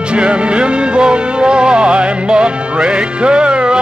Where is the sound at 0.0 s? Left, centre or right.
Right.